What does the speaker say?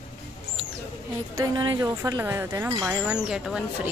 एक तो इन्होंने जो ऑफ़र लगाए होते हैं ना, buy one get one free.